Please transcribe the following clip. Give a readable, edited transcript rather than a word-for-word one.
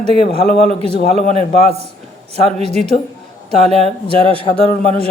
থেকে ভালো ভালো কিছু ভালো মানের বাস সার্ভিস দিত, তাহলে যারা সাধারণ মানুষ।